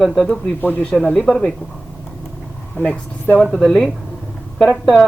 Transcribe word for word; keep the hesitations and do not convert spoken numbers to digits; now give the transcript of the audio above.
ಅಂತದ್ದು ಪ್ರಿಪೋಸಿಷನ್ ಅಲ್ಲಿ ಬರಬೇಕು. Next ಸೆವೆಂತ್ದಲ್ಲಿ correct.